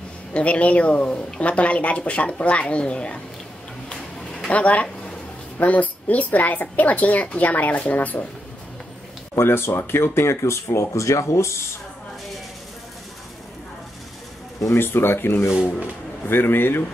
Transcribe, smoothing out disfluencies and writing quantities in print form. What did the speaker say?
Um vermelho com uma tonalidade puxada por laranja. Então agora vamos misturar essa pelotinha de amarelo aqui no nosso... Olha só, aqui eu tenho aqui os flocos de arroz. Vou misturar aqui no meu vermelho.